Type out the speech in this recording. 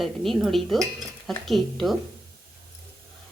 ಇದ್ದೀನಿ. ನೋಡಿ, ಇದು ಅಕ್ಕಿ ಹಿಟ್ಟು.